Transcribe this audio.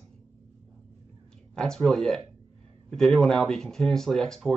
That's really it. The data will now be continuously exported.